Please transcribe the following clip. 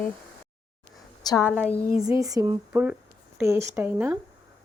చాలా easy, simple, taste అయిన.